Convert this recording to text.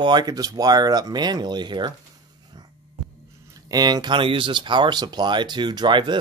I could just wire it up manually here and kind of use this power supply to drive this.